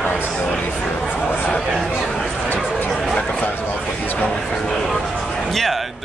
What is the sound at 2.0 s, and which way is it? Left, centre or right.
Chatter, centre.